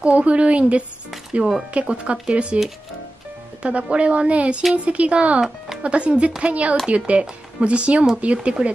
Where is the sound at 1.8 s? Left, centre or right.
Right.